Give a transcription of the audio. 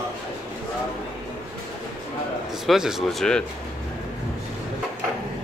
This place is legit.